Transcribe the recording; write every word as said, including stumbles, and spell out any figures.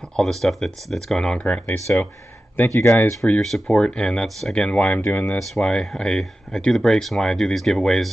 all the stuff that's that's going on currently. So thank you guys for your support, and that's again why I'm doing this, why I, I do the breaks and why I do these giveaways.